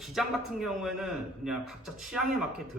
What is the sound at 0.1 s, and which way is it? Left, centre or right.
Speech, centre.